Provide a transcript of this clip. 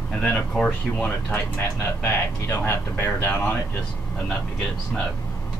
And then of course you want to tighten that nut back. You don't have to bear down on it, just enough to get it snug.